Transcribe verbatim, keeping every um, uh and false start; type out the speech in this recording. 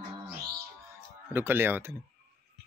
रुकल आवत तनी।